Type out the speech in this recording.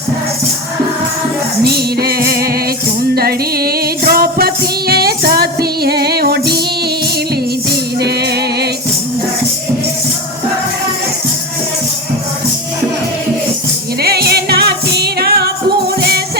નીરે ચુંદડી દ્રૌપદીએ સતીએ ઓઢી લીધી રે. ચુંદડી રે એના ચીરા પૂરે.